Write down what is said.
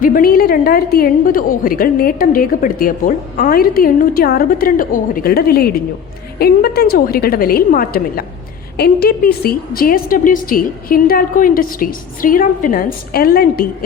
വിപണിയിലെ 2080 ഓഹരികൾ നേട്ടം രേഖപ്പെടുത്തിയപ്പോൾ 1862 ഓഹരികളുടെ വിലയിടിഞ്ഞു. 85 ഓഹരികളുടെ വിലയിൽ മാറ്റമില്ല. NTPC, JSW Steel, Hindalco Industries, Shriram Finance, L&T,